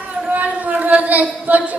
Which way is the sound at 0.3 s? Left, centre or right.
Right.